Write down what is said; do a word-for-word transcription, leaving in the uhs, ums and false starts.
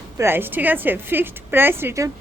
Price, ঠিক আছে? Fixed price, retail.